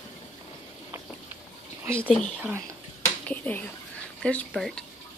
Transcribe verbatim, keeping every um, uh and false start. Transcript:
Where's the thingy? Hold on. Okay, there you go. There's Bert.